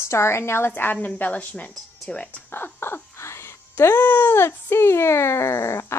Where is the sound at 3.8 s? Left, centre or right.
Left.